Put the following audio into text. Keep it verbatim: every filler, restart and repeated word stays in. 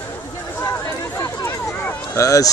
Uh,